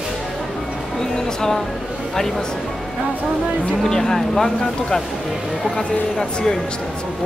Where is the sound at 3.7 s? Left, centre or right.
Centre.